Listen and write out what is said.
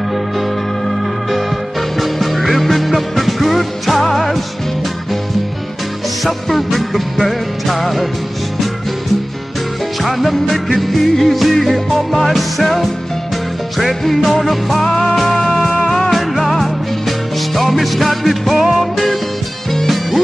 Living up the good times, suffering the bad times, trying to make it easy on myself, treading on a fine line, stormy sky before me.